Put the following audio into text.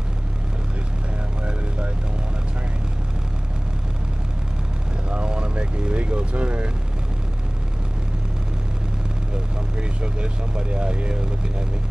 This damn ugly light don't want to turn. And I don't want to make an illegal turn. But I'm pretty sure there's somebody out here looking at me.